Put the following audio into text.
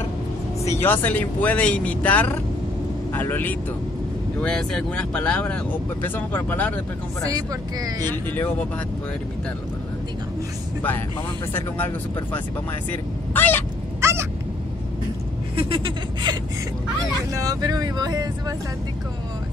Si Jocelyn puede imitar a Lolito. Yo voy a decir algunas palabras, o empezamos por palabras, después con frases. Sí, porque... Y luego vos vas a poder imitarlo, ¿verdad? Digamos. Vaya, vamos a empezar con algo súper fácil. Vamos a decir: ¡hola! ¡Hola! ¡Hola! No, pero mi voz es bastante como...